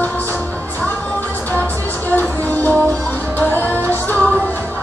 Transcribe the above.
Αγώνες πράξεις και θυμό, πες του.